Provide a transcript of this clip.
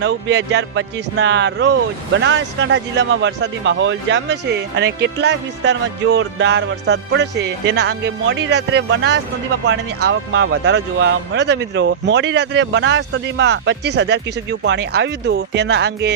9/2025ના રોજ બનાસકાંઠા જિલ્લામાં વરસાદી માહોલ જામ્યો છે અને કેટલાક વિસ્તારમાં જોરદાર વરસાદ પડ્યો છે. તેના અંગે મોડી રાત્રે બનાસ નદીમાં પાણીની આવકમાં વધારો જોવા મળ્યો હતો. મિત્રો, મોડી રાત્રે બનાસ નદીમાં 25,000 ક્યુસેક જેવું પાણી આવ્યું હતું. તેના અંગે.